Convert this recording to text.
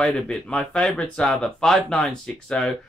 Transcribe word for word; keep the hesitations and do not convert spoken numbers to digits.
A bit. My favorites are the five nine six oh,